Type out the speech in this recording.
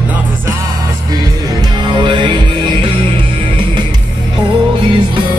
Not desires created our way. All these words.